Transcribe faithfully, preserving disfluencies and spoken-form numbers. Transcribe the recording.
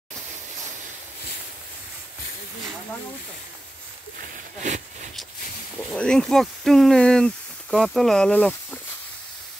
Kojing paktung ne katola alok.